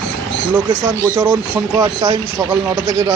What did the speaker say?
Location গোচরণ, phone করার time সকাল 9টা থেকে।